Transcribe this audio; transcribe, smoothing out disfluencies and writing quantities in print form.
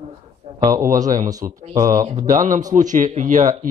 Уважаемый суд, в данном случае я